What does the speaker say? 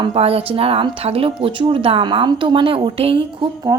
আম পাওয়া যাচ্ছে না, আর আম থাকলেও প্রচুর দাম। আম তো মানে ওঠেইনি, খুব কম।